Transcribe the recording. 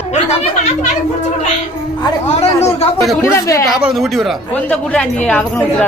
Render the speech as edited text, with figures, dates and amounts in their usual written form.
கொஞ்சம் குடிச்சிட்டு பாப்பா வந்து ஊட்டி விடுறான். கொஞ்சம் கூட அஞ்சு அவங்களும்.